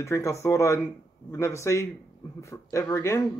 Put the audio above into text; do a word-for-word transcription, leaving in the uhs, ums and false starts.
The drink I thought I would never see ever again.